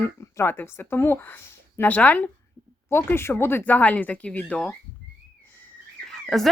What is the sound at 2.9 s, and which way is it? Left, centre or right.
Speech, left.